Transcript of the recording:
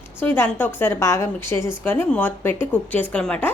So ఇదంతా ఒకసారి బాగా మిక్స్ చేసేసుకొని మూత పెట్టి కుక్ చేసుకోవాలన్నమాట.